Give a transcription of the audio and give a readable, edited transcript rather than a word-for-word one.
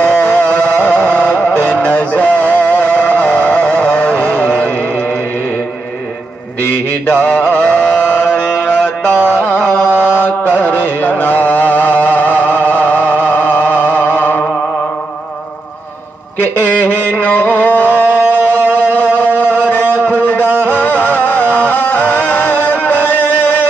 वक्त नज़र आए दीदार अता करना। कि ए नूर खुदा।